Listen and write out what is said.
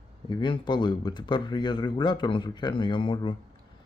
І він палив би. Тепер вже я з регулятором, звичайно, я можу.